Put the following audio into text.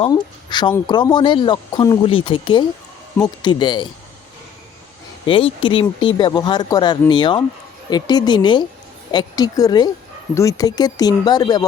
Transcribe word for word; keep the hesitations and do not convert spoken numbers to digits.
সংক্রমণের লক্ষণগুলি থেকে মুক্তি দেয়। এই ক্রিমটি ব্যবহার করার নিয়ম, এটি দিনে একটি করে দুই থেকে তিনবার ব্যবহার।